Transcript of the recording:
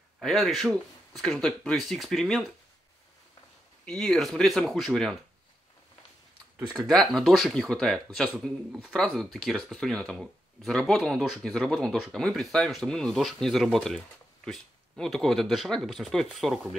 А я решил, скажем так, провести эксперимент и рассмотреть самый худший вариант. То есть, когда на дошик не хватает. Вот сейчас вот фразы такие распространенные, там, заработал на дошик, не заработал на дошик. А мы представим, что мы на дошик не заработали. То есть, ну, вот такой вот этот доширак, допустим, стоит 40 рублей.